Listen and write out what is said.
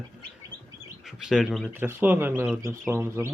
Щоб сильно не трясло ними, одним словом, замовили.